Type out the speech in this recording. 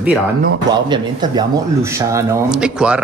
Serviranno. Qua ovviamente abbiamo Luciano e qua.